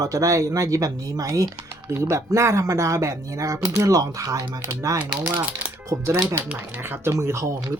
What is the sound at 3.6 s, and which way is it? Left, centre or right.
Speech, right.